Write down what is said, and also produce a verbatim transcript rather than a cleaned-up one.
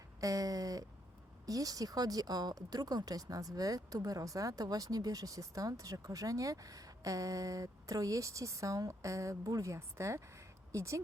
E, jeśli chodzi o drugą część nazwy, tuberoza, to właśnie bierze się stąd, że korzenie e, trojeści są e, bulwiaste i dzięki